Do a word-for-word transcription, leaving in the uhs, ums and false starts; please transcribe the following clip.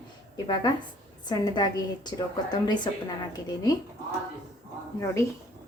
ಇವಾಗ ಸಣ್ಣದಾಗಿ ಹೆಚ್ಚಿರೋ ಕೊತ್ತಂಬರಿ ಸೊಪ್ಪನ್ನ ಹಾಕಿದ್ದೀನಿ ನೋಡಿ.